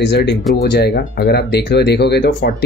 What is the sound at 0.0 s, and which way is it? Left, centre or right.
Speech, left.